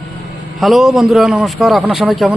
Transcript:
Hello বন্ধুরা, নমস্কার। আপনার সবাই কেমন?